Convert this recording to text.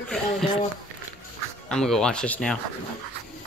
I'm gonna go watch this now.